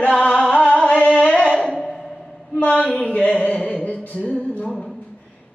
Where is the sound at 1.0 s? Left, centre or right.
Left.